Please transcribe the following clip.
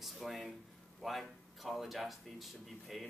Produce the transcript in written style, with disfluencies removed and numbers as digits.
Explain why college athletes should be paid.